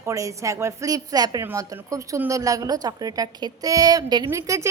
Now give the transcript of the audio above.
করেছে, একবার ফ্লিপ ফ্ল্যাপের মতন। খুব সুন্দর লাগলো চকলেটটা খেতে। ডেয়ারি মিল্কের।